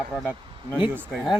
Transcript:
પ્રોડક્ટનો use કર્યો.